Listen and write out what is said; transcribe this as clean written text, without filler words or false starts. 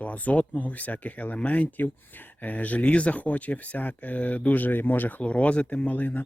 Азотного, всяких елементів, желіза хоче, дуже може хлорозити малина.